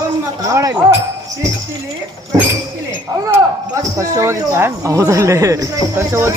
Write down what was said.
ನೋಡಲ್ಲಿ. ಶಿಸ್ತಿಲಿ ಪ್ರಶಸ್ತಿಲಿ. ಫಸ್ಟ್ ಹೋಗಿದ್ದ? ಹೌದಲ್ಲಿ. ಫಸ್ಟ್ ಹೋಗಿ.